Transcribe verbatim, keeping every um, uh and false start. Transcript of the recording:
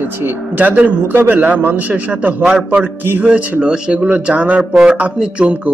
যাদের মোকাবেলা মানুষের সাথে হওয়ার পর কি হয়েছিল সেগুলো জানার পর আপনি চমকে।